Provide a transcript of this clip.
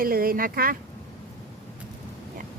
เลยนะคะ